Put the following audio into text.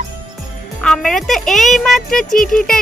আমরা তো এই মাত্র চিঠিটা।